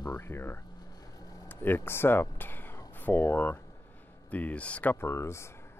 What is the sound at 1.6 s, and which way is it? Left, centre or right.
Speech, left.